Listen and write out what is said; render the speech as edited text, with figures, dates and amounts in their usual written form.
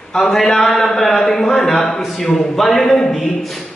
Ang kailangan lang pala natin mahanap is yung value ng d.